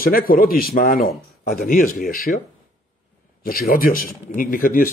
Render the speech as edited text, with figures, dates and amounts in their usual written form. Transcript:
Se neko rodi s manom, a da nije zgriješio, znači rodio se, nikad nije.